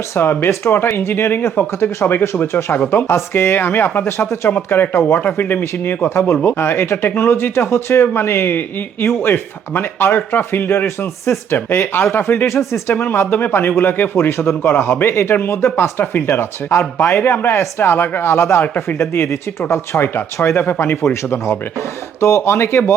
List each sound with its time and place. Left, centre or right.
0.2 s speech: left
4.2 s speech: left
5.2 s speech: left
12.9 s speech: left
14.7 s speech: left
18.3 s speech: left